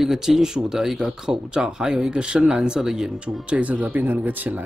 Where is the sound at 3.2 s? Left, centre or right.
Right.